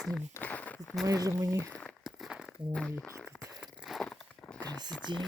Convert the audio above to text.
Тут майже мені. Ой, які тут красоті.